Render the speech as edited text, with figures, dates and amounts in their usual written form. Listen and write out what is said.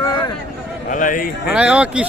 মানে ও কি।